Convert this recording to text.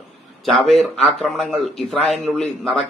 ചാവേർ ആക്രമണങ്ങൾ ഇസ്രായേലിനുള്ളിൽ.